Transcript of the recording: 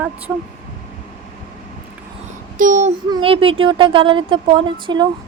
পাচ্ছ। তো এই ভিডিওটা গ্যালারিতে পড়েছিল।